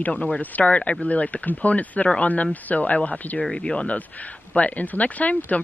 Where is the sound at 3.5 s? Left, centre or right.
Left.